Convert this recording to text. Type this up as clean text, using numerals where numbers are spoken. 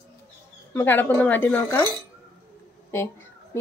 നമുക്ക് അടപ്പൊന്ന് മാറ്റി നോക്കാം.